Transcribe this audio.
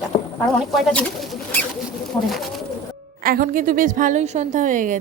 কারণ অনেক কয়টা দিন হবে না। এখন কিন্তু বেশ ভালোই সন্ধ্যা হয়ে গেছে।